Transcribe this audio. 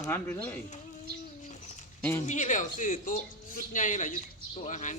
หารไปเลย แม่น มีแล้ว ซื้อโต๊ะชุดใหญ่ล่ะ อยู่โต๊ะอาหาร